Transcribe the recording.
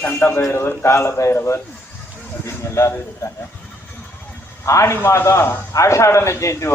சண்ட பைரவர், கால பைரவர் அப்படின்னு எல்லாரும் இருக்காங்க. ஆனி மாதம் ஆஷாடன ஜெயந்தி.